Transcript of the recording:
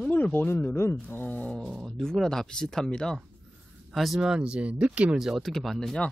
식물을 보는 눈은 누구나 다 비슷합니다. 하지만 이제 느낌을 이제 어떻게 받느냐?